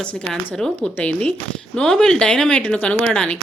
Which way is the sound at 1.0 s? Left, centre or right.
Left.